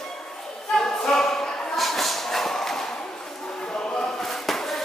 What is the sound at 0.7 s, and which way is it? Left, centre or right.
Choir, centre.